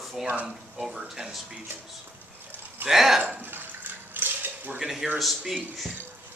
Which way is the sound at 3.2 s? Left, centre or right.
Right.